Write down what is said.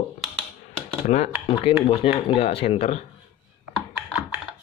Karena mungkin bosnya nggak center.